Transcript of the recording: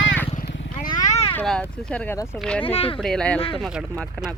ఇక్కడ చూసారు కదా. సో మేము ఏంటంటే ఇప్పుడు ఇలా వెళ్తాం. అక్కడ మా అక్క నాకు.